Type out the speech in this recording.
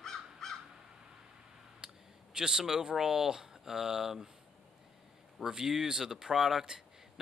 Just some overall reviews of the product.